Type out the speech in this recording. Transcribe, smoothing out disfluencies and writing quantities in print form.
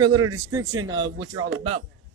A little description of what you're all about.